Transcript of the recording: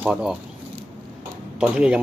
ถอดออก ตอนที่ยัง